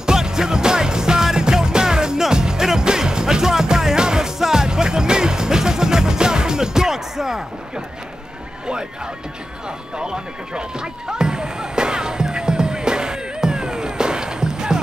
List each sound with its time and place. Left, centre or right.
0.0 s music: centre
8.6 s speech: centre
9.9 s basketball bounce: right